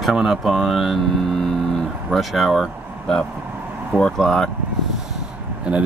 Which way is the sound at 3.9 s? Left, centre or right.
Right.